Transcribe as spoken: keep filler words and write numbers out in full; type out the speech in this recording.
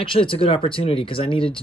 Actually, it's a good opportunity because I needed to